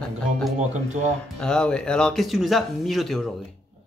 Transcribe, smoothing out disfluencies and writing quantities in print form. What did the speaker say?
Un grand gourmand comme toi. Ah ouais, alors qu'est-ce que tu nous as mijoté aujourd'hui?